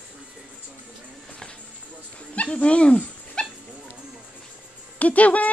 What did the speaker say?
Get the worm. Get the worm.